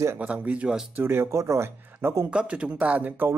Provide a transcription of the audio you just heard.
Diện của thằng Visual Studio Code rồi. Nó cung cấp cho chúng ta những câu.